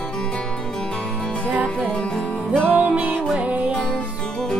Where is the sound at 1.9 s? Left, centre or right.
Centre.